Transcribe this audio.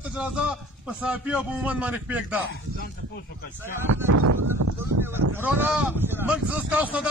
جنازه په صافي او په مومند باندې پرېږده. وروره، موږ زه ستاسو.